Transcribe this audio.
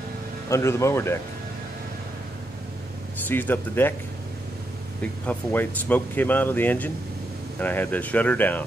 Under the mower deck. Seized up the deck. Big puff of white smoke came out of the engine, and I had to shut her down.